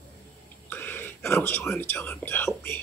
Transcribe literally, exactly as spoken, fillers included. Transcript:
And I was trying to tell him to help me.